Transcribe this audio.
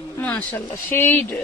মাশাআল্লাহ, সেই ড্রেস।